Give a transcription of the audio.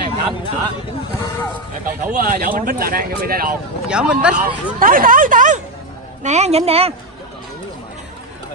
Cầu thủ Võ Minh Bích là đang chuẩn bị ra đồ. Võ Minh Bích. Tới tới tới. Nè, nhìn nè.